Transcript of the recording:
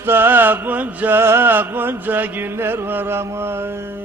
Da gonca gonca güller var ama.